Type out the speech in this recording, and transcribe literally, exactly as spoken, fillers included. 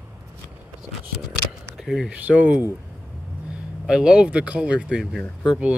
It's on center. Okay, so I love the color theme here. Purple.